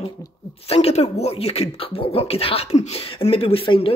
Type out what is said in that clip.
Think about what could happen, and maybe we find out.